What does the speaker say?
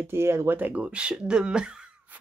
À droite, à gauche demain.